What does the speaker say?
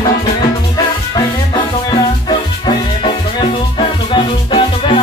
Con el tuca, bailemos con el danzón, bailemos con el tuca, tuca, tuca, tuca.